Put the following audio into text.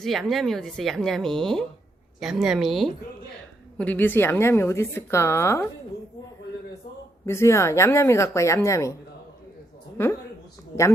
미수 얌얌이 어디 있어? 얌얌이. 얌얌이. 우리 미수 얌얌이 어디 있을까? 미수야, 얌얌이 갖고 와, 얌얌이. 응?